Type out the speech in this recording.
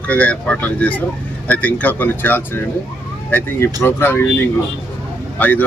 చక్కగా ఏర్పాట్లు చేశారు. అయితే ఇంకా కొన్ని చేయాల్సినవి. అయితే ఈ ప్రోగ్రామ్ ఈవినింగ్ 5.